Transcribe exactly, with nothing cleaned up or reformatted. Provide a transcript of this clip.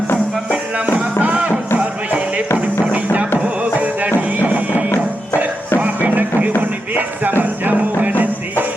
பமில்ல மாதாவும் பார்வையிலே பொடி பொடியா போகுதடி. மாவிளக்கு ஒளி வீச மஞ்ச முகனத்தி.